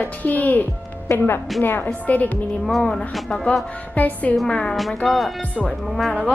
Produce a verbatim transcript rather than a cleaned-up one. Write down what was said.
ที่เป็นแบบแนว aesthetic minimal นะคะแล้วก็ได้ซื้อมาแล้วมันก็สวยมากๆ แล้วก็